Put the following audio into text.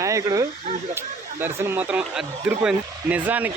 వినాయకుడు దర్శనం మాత్రం అదిరిపోయింది నిజానికి.